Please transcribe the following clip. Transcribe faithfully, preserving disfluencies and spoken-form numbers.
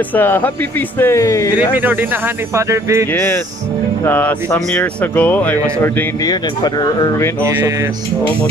Uh, happy Feast Day! Diri minordinahan ni Father Vince. Yes. Uh, some years ago, I was ordained here, and Father Erwin also Yes. almost.